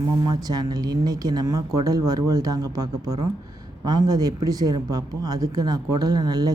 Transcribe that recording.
அம்மம்மா சேனல். இன்றைக்கி நம்ம குடல் வறுவல் தாங்க பார்க்க போகிறோம். வாங்க அது எப்படி செய்கிறோம் பார்ப்போம். அதுக்கு நான் குடலை நல்லா